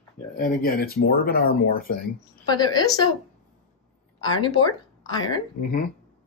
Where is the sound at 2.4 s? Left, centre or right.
Centre.